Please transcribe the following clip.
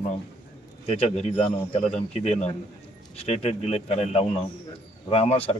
त्याच्या घरी जाणं, त्याला धमकी देणं, स्टेटस डिलीट करायला लावणं, रामासारखं.